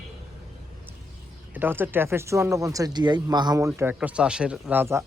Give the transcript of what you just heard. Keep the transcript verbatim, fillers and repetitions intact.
এটা হচ্ছে ট্যাফের চুয়ান্ন পঞ্চাশ ডিআই মাহামন ট্র্যাক্টর, চাষের রাজা।